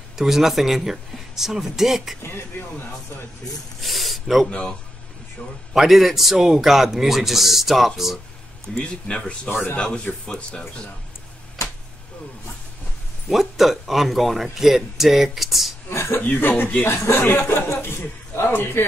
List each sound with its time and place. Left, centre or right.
0.2 s speech: centre
2.2 s speech: left
3.8 s a sound: centre
4.5 s speech: centre
5.7 s speech: centre
8.7 s speech: centre
13.3 s speech: centre
15.9 s a sound: left
16.2 s speech: left
16.8 s speech: left